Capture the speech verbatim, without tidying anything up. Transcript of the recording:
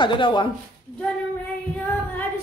Another one.